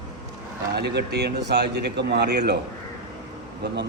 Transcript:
കാല് കട്ട് ചെയ്യേണ്ട സാഹചര്യമൊക്കെ മാറിയല്ലോ. അപ്പം.